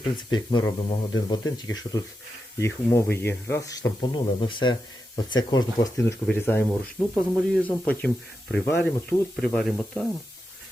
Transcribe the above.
В принципі, як ми робимо один в один, тільки що тут їх умови є. Раз, штампанули, ми все, оце кожну пластиночку вирізаємо вручну плазморізом, потім приваримо тут, приваримо там.